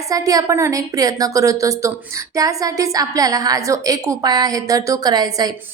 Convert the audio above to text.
त्यासाठी आपण अनेक प्रयत्न करत असतो. त्यासाठीच आपल्याला हा जो एक उपाय आहे तर तो करायचा आहे.